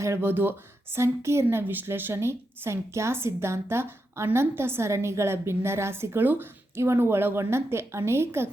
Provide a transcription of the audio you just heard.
ಹೇಳ್ಬೋದು. ಸಂಕೀರ್ಣ ವಿಶ್ಲೇಷಣೆ, ಸಂಖ್ಯಾ ಸಿದ್ಧಾಂತ, ಅನಂತ ಸರಣಿಗಳ ಭಿನ್ನರಾಶಿಗಳು ಇವನ್ನು ಒಳಗೊಂಡಂತೆ ಅನೇಕ.